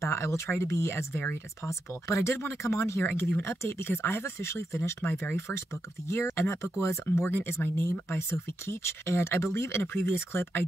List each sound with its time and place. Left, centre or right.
0.0 s speech: left
3.0 s speech: left
3.4 s speech: left
7.2 s speech: left